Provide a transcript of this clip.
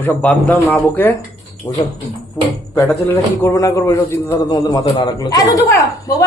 ওসব বাদ দাও, না বকে। ওসব পেটা ছেলেরা কি করবে না করবে, ওসব চিন্তাধারা তোমাদের মাথায় না রাখলে চলবে।